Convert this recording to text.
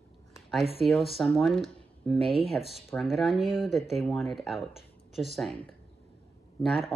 I feel someone may have sprung it on you that they wanted out. Just saying. Not